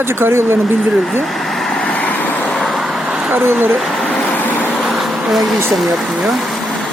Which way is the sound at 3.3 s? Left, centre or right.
Right.